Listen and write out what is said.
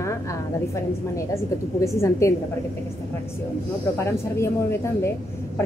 De diferents maneres i que tu poguessis entendre per què té aquestes reaccions, no? Però a part em servia molt bé també.